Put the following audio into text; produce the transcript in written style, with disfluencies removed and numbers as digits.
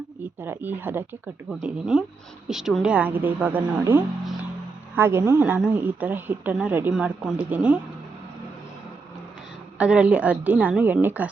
ಈ ಥರ ಈ ಹದಕ್ಕೆ ಕಟ್ಕೊಂಡಿದ್ದೀನಿ. ಇಷ್ಟು ಉಂಡೆ ಆಗಿದೆ ಇವಾಗ ನೋಡಿ. ಹಾಗೆಯೇ ನಾನು ಈ ಥರ ಹಿಟ್ಟನ್ನು ರೆಡಿ ಮಾಡ್ಕೊಂಡಿದ್ದೀನಿ. ಅದರಲ್ಲಿ ಅದ್ದಿ ನಾನು ಎಣ್ಣೆ.